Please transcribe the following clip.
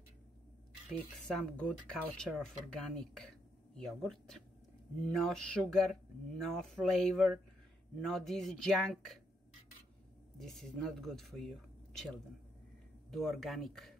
Pick some good culture of organic yogurt. No sugar, no flavor, no this junk. This is not good for you, children. Do organic.